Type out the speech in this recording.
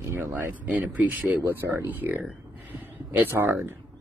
in your life and appreciate what's already here. It's hard.